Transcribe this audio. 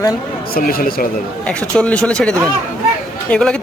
40 হলে ছাড়া যাবে। 140 হলে ছেড়ে দেবেন। এগুলো কি?